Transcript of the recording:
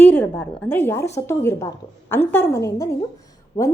ತೀರಿರಬಾರ್ದು, ಅಂದರೆ ಯಾರು ಸತ್ತೋಗಿರಬಾರ್ದು ಅಂಥವ್ರ ಮನೆಯಿಂದ ನೀನು.